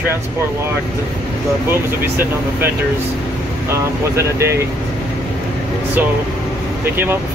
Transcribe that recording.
Transport lock, the booms would be sitting on the fenders within a day. So they came up and